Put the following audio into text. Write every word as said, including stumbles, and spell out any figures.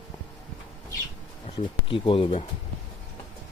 আসলে কি করবে।